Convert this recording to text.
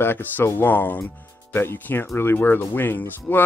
Back is so long that you can't really wear the wings.